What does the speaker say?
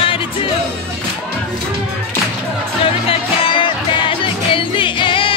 92. Magic in the air.